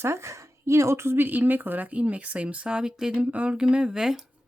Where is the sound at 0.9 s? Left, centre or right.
Right.